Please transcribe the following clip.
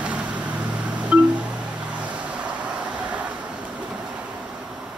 (no speech)